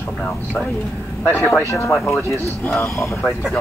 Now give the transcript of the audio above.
From now. So, thanks for your patience. My apologies. I'm afraid it's beyond.